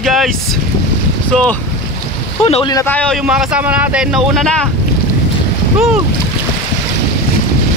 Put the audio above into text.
Guys, so nahuli na tayo. Yung mga kasama natin, nauna na. Woo!